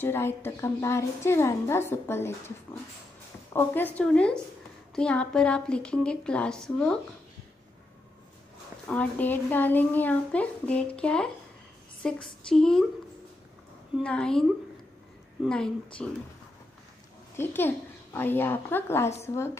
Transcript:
To write the comparative and the superlative one. Okay students, तो यहाँ पर आप लिखेंगे क्लास वर्क और डेट डालेंगे। यहाँ पे डेट क्या है, 16/9/19, ठीक है। और ये आपका क्लास वर्क।